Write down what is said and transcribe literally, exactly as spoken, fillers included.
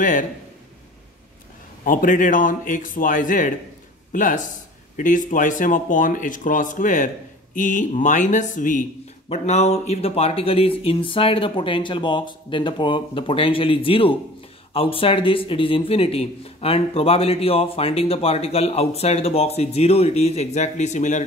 Square operated on x y z plus it is twice m upon h cross square E minus V. But now if the particle is inside the potential box, then the, the potential is zero. Outside this it is infinity, and probability of finding the particle outside the box is zero. It is exactly similar.